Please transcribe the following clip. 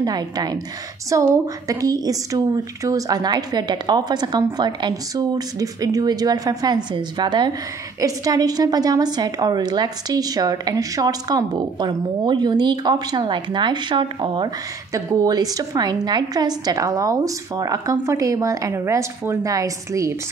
Nighttime. So the key is to choose a nightwear that offers a comfort and suits individual preferences, whether it's traditional pajama set or relaxed t-shirt and a shorts combo, or a more unique option like night shirt. Or the goal is to find night dress that allows for a comfortable and restful night's sleep.